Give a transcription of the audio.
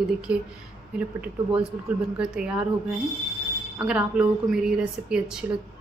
देखिए मेरे potato balls बिल्कुल बनकर तैयार हो गए हैं। अगर आप लोगों को मेरी रेसिपी अच्छी लग।